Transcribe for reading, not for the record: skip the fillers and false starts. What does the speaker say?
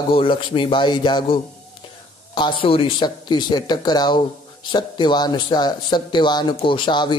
जागो लक्ष्मीबाई जागो, आसुरी शक्ति से टकराओ, सत्यवान को।